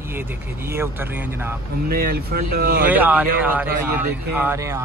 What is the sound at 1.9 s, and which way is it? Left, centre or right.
Speech, right.